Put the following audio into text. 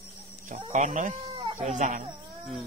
Chó con đấy, chó già đấy. Ừ.